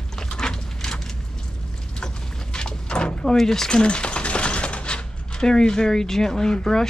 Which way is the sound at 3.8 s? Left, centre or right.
Left.